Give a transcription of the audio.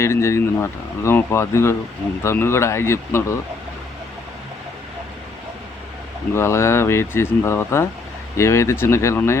చేయడం జరిగింది అనమాట. తను కూడా హాయ్ చెప్తున్నాడు. ఇంకో అలాగా వెయిట్ చేసిన తర్వాత ఏవైతే చిన్న కాయలు ఉన్నాయో.